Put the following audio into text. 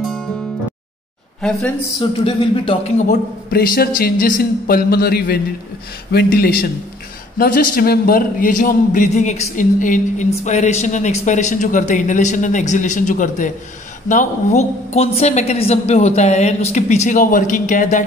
Hi friends, so today we'll be talking about pressure changes in pulmonary ventilation. Now just remember, ये जो हम breathing inspiration and expiration जो करते हैं, inhalation and exhalation जो करते हैं, now वो कौन से मैकेनिज्म पे होता है एंड उसके पीछे का वर्किंग क्या है, that.